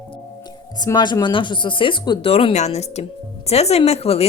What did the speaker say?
Смажимо нашу сосиску до рум'яності. Це займе хвилин.